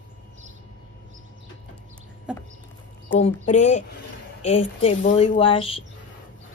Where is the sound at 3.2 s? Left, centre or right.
Left.